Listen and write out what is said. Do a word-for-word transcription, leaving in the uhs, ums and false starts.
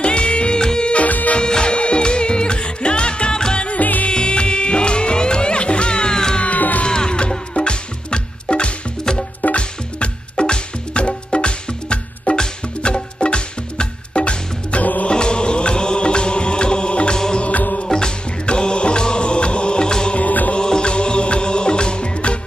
नाकाबंदी।